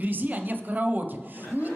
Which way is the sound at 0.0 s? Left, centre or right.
Right.